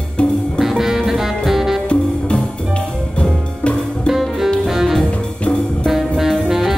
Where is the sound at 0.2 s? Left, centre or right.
Left.